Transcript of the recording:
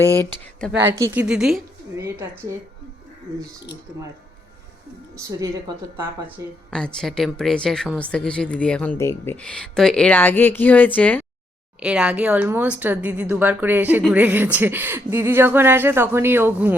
Wait, তারপর আর কি কি দিদি? ওয়েট আছে, তোমার শরীরে কত তাপ আছে। আচ্ছা, টেম্পারেচার সমস্ত কিছু দিদি এখন দেখবে। তো এর আগে কি হয়েছে, এর আগে অলমোস্ট দিদি দুবার করে এসে ঘুরে গেছে। দিদি যখন আসে তখনই ও ঘুমোয়।